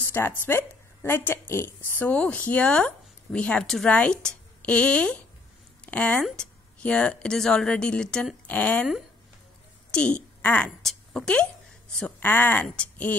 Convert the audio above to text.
Starts with letter A. So here we have to write A, and here it is already written N, T, ant. Okay, so ant,